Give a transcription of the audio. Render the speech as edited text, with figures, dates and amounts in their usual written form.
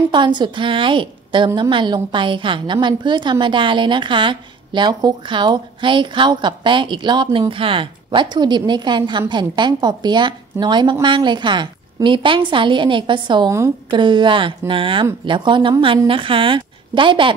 ตอนสุดท้ายเติมน้ำมันลงไปค่ะน้ำมันพืชธรรมดาเลยนะคะแล้วคลุกเคล้าให้เข้ากับแป้งอีกรอบนึงค่ะวัตถุดิบในการทำแผ่นแป้งปอเปี๊ยะน้อยมากๆเลยค่ะมีแป้งสาลีอเนกประสงค์เกลือน้ำแล้วก็น้ำมันนะคะได้แบบ